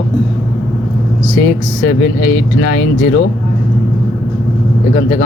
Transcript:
67890। এখান থেকে।